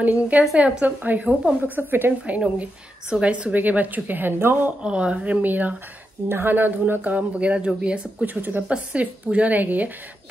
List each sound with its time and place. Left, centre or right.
0.0 s speech: right
2.4 s speech: centre; by 4.7 s right
4.8 s speech: centre